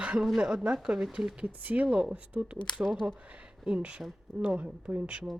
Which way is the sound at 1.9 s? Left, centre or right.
Right.